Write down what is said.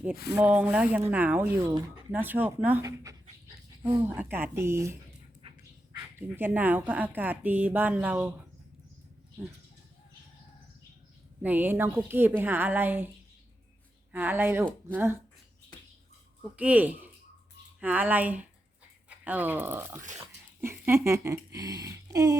11 โมงแล้วยังหนาวอยู่เนาะโชคเนาะ โอ้อากาศดี ถึงจะหนาวก็อากาศดีบ้านเรา ไหนน้องคุกกี้ไปหาอะไร หาอะไรลูกฮะ คุกกี้ หาอะไร เออ เอ๊